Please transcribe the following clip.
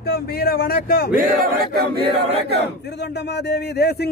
வீர வணக்கம், வீர வணக்கம், வீர வணக்கம். சிறுதொண்டமாதேவி தேசிங்.